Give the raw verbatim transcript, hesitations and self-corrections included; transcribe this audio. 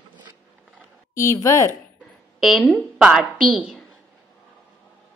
இவர். என் பாட்டி.